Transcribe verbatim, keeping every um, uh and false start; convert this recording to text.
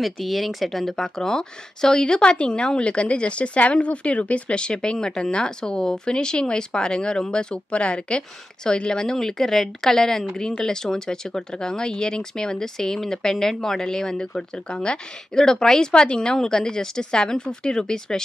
With earring set வந்து பார்க்குறோம். So இது பார்த்தீங்கன்னா உங்களுக்கு வந்து just seven fifty rupees plus shipping மட்டும்தான். So finishing wise பாருங்கள், ரொம்ப சூப்பராக இருக்குது. ஸோ இதில் வந்து உங்களுக்கு red colour and green colour stones வச்சு கொடுத்துருக்காங்க. இயரிங்ஸுமே வந்து சேம் இந்த பெண்டன்ட் மாடல்லே வந்து கொடுத்துருக்காங்க. இதோட ப்ரைஸ் பார்த்தீங்கன்னா உங்களுக்கு வந்து just seven fifty rupees plus.